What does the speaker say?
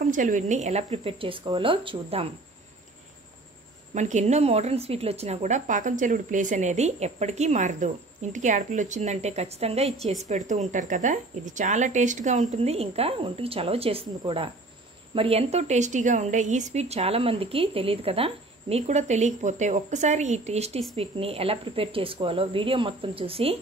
చలివిడిని ఎలా ప్రిపేర్ చేసుకోవాలో చూద్దాం. మనకి ఎన్నో మోడర్న్ స్వీట్లు వచ్చినా కూడా పాకం చలివిడి ప్లేస్ అనేది ఎప్పటికీ మారదు. ఇంటికి ఆడపిల్ల వచ్చిందంటే ఖచ్చితంగా ఇది చేసి పెడుతూ ఉంటారు కదా. ఇది చాలా టేస్ట్గా ఉంటుంది, ఇంకా ఒంటికి చలవ చేస్తుంది కూడా. మరి ఎంతో టేస్టీగా ఉండే ఈ స్వీట్ చాలామందికి తెలియదు కదా. మీకు కూడా తెలియకపోతే ఒక్కసారి ఈ టేస్టీ స్వీట్ని ఎలా ప్రిపేర్ చేసుకోవాలో వీడియో మొత్తం చూసి.